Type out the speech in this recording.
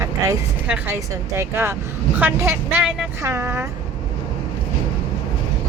ถ้าใครสนใจก็ contact ได้นะคะ